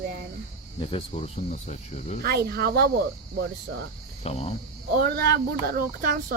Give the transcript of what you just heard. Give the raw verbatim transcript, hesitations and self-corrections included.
Yani. Nefes borusunu nasıl açıyoruz? Hayır, hava bo- borusu o. Tamam. Orada burada roktan sonra.